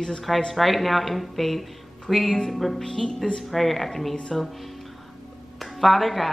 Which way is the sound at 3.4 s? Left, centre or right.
Centre.